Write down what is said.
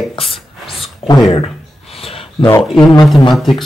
X squared. Now in mathematics,